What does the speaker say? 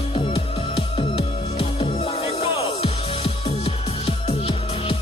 (no speech)